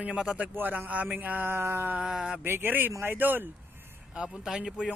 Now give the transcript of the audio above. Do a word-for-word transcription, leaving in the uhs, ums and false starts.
Nyo matatagpuan ang aming ah, bakery, mga idol. Ah, puntahan nyo po yung